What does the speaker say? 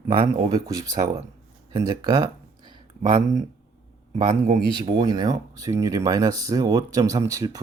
10,594원, 현재가 10,025원이네요. 수익률이 마이너스 5.37%.